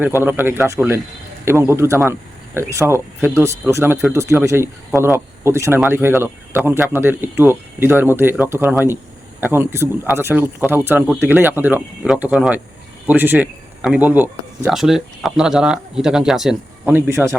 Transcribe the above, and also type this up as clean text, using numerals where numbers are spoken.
কলরবটাকে গ্রাস করলেন এবং বদরুজ্জামান সহ ফেরদৌস, রশিদ আহমেদ ফেরদৌস কীভাবে সেই কলরব প্রতিষ্ঠানের মালিক হয়ে গেল, তখন কি আপনাদের একটু হৃদয়ের মধ্যে রক্তক্ষরণ হয়নি? এখন কিছু আজাদ সাহেবের কথা উচ্চারণ করতে গেলেই আপনাদের রক্তক্ষরণ হয়। পরিশেষে আমি বলবো যে আসলে আপনারা যারা হিতাকাঙ্ক্ষী আছেন, অনেক বিষয় আছে।